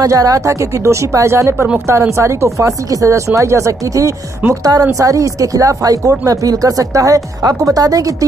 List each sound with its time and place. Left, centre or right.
0.0 s speech: right